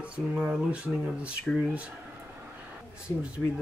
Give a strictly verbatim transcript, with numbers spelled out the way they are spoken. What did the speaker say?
Some uh, loosening of the screws. Seems to be the